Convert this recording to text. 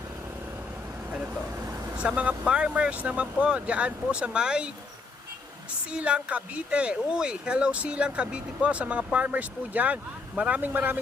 Ano to? Sa mga farmers naman po, diyan po sa may Silang Cavite. Uy, hello Silang Cavite po sa mga farmers po dyan. Maraming maraming